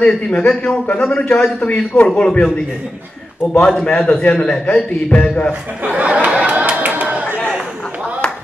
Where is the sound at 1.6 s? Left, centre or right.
Left.